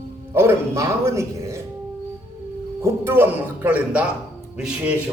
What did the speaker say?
ಅವರ ಮಾವನಿಗೆ ಹುಟ್ಟುವ ಮಕ್ಕಳಿಂದ ವಿಶೇಷ.